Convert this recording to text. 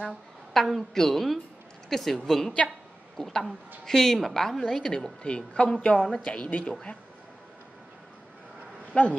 Tăng trưởng cái sự vững chắc của tâm khi mà bám lấy cái đề mục thiền, không cho nó chạy đi chỗ khác. Đó là.